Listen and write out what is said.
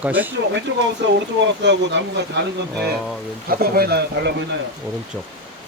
왼쪽 하우스 오른쪽 하우스하고 나무가 다른 건데 아, 왼쪽 같다고 해놔요? 달라고 해놔요? 오른쪽.